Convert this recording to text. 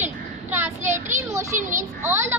Translatory motion means all the